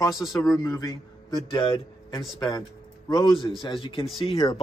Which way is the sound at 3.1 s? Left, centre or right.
Centre.